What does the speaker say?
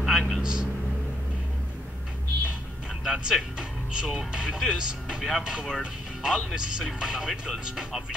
Angles. And that's it. So with this, we have covered all necessary fundamentals of